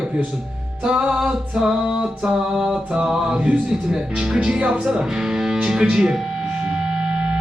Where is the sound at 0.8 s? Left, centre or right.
Right.